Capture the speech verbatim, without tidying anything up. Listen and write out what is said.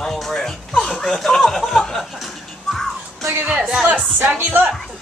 All wrap. Look at this. Look, Dougie, look.